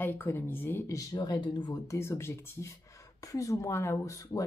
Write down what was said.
À économiser. J'aurai de nouveau des objectifs, plus ou moins à la hausse ou à